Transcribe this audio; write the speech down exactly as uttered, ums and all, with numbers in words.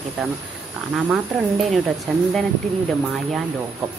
തന്നു. കാണാൻ മാത്രം ഉണ്ടേനു കേട്ടോ ചന്ദനത്തിരിയുടെ മായാലോകം.